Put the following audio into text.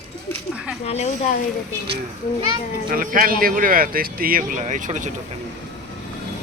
নাহলে উধাও হয়ে যেত। নাহলে ফ্যান নিয়ে ঘুরে বেড়াতো, ইয়েগুলো, এই ছোটো ছোটো ফ্যান।